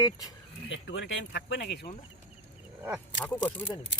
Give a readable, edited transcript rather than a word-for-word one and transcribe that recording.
একটুখানি টাইম থাকবে নাকি সুমনদা? থাকুক, অসুবিধা নেই।